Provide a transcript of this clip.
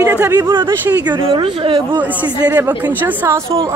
Bir de tabii burada şeyi görüyoruz. Bu sizlere bakınca sağ sol.